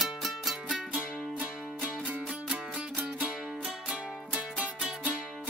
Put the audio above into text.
(no speech)